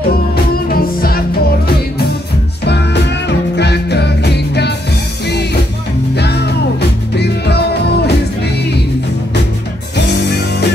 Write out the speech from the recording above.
On no sideboard, he was spinal cracker. He got beat down below his knees.